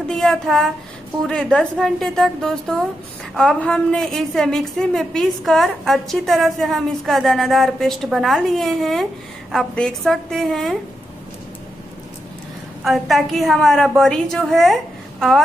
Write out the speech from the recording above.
दिया था पूरे 10 घंटे तक। दोस्तों अब हमने इसे मिक्सी में पीस कर अच्छी तरह से हम इसका दानादार पेस्ट बना लिए हैं, आप देख सकते हैं, ताकि हमारा बड़ी जो है और।